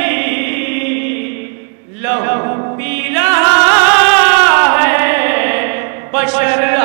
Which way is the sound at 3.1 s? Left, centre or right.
Right.